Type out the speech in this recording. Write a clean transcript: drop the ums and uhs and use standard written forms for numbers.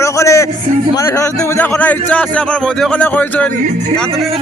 মানে সরস্বতী পূজা করার ইচ্ছা আছে, আমার বৌদিসকলে কৈছেন। তুমি।